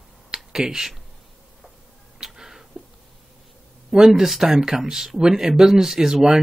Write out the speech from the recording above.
Cash. When this time comes, when a business is.